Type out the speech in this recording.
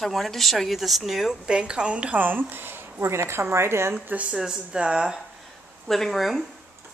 I wanted to show you this new bank-owned home. We're going to come right in. This is the living room.